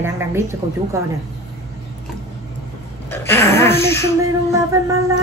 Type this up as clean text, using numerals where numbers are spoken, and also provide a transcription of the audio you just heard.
Đang clip cho cô chú coi nè. I need a little love in my life.